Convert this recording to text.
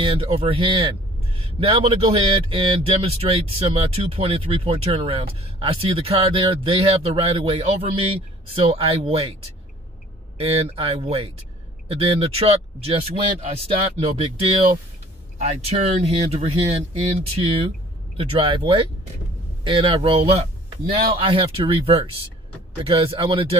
Hand over hand. Now I'm going to go ahead and demonstrate some 2-point and 3-point turnarounds. I see the car there. They have the right of way over me, so I wait and I wait. And then the truck just went. I stopped, no big deal. I turn hand over hand into the driveway and I roll up. Now I have to reverse because I want to